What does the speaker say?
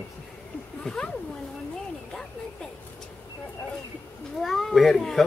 I had one on there and it got my bait. Uh-oh. We had a